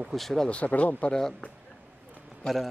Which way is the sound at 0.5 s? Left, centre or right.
Left.